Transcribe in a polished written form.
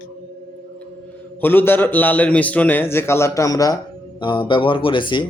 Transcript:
হলুদ আর লালের মিশ্রণে যে কালারটা আমরা ব্যবহার করেছি।